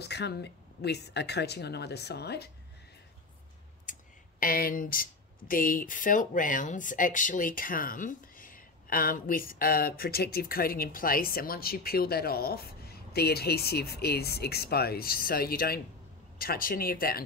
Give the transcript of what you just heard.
Come with a coating on either side, and the felt rounds actually come with a protective coating in place, and once you peel that off, the adhesive is exposed, so you don't touch any of that.